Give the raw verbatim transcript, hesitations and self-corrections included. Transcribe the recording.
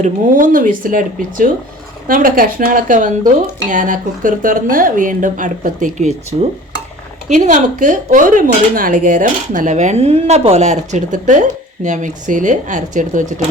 ഒരു മൂന്ന് വിസിലടുപ്പിച്ചു. നമ്മുടെ കഷ്ണങ്ങളൊക്കെ വെന്തു. ഞാൻ ആ കുക്കർ തുറന്ന് വീണ്ടും അടുപ്പത്തേക്ക് വെച്ചു. ഇനി നമുക്ക് ഒരു മുറി നാളികേരം നല്ല വെണ്ണ പോലെ അരച്ചെടുത്തിട്ട് ഞാൻ മിക്സിയിൽ അരച്ചെടുത്ത് വെച്ചിട്ടുണ്ട്.